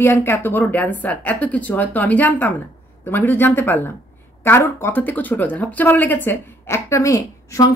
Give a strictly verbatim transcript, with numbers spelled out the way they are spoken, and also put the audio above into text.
প্রিয়াঙ্কা এত বড় ড্যান্সার, এত কিছু হয়তো আমি জানতাম না, তোমার ভিডিও জানতে পারলাম। কারোর কথা থেকেও ছোট যায়। সবচেয়ে ভালো লেগেছে একটা মেয়ে।